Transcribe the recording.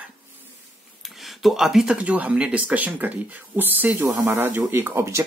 तो अभी तक जो हमने डिस्कशन करी उससे जो हमारा जो एक ऑब्जेक्ट।